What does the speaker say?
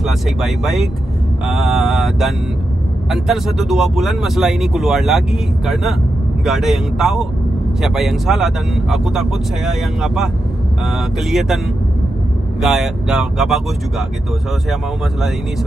Selesai baik-baik, dan antar 1-2 bulan masalah ini keluar lagi karena nggak ada yang tahu siapa yang salah, dan aku takut saya yang apa kelihatan gak bagus juga gitu. So saya mau masalah ini.